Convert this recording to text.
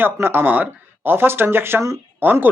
আমার offers transaction on.